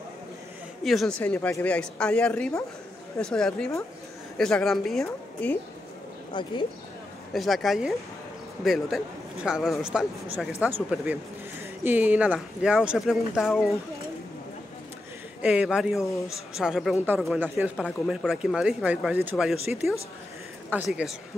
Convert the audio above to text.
Y os enseño para que veáis. Allá arriba, eso de arriba, es la Gran Vía y aquí es la calle del hotel, o sea, bueno, el hostal, o sea que está súper bien. Y nada, ya os he preguntado varios, o sea, os he preguntado recomendaciones para comer por aquí en Madrid y me habéis dicho varios sitios, así que eso.